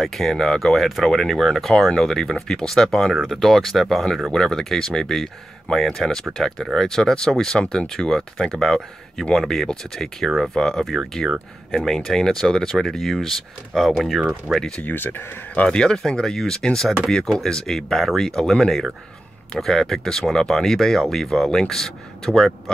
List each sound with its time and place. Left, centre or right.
0.0 s speech: centre
14.5 s speech: centre
14.8 s speech: left
15.6 s speech: centre